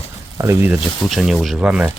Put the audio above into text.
Ale widać, że klucze nieużywane.